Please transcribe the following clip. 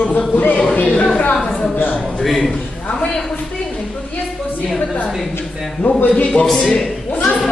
Де дві програми залишили. Дві. А ми устигнемо, тут є по всім питанням. Ну, водите. По всім? У нас.